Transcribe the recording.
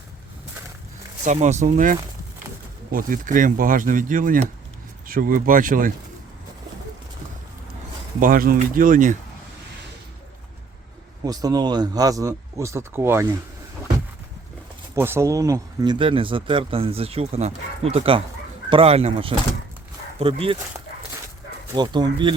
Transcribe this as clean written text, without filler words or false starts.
Саме основне, от відкриємо багажне відділення, щоб ви бачили, в багажному відділенні встановлене газове устаткування. По салону ніде не затерта, не зачухана. Ну, така правильна машина. Пробіг в автомобілі.